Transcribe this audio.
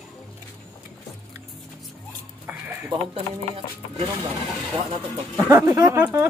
Ibahog ta ni Jerome ba? Kuha na to.